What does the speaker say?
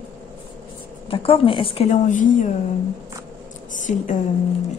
D'accord, mais est-ce qu'elle est en vie,